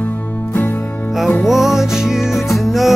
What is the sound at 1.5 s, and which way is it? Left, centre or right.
Music, centre.